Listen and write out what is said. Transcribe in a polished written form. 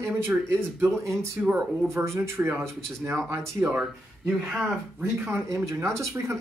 Imager is built into our old version of Triage, which is now ITR. You have Recon Imager, not just Recon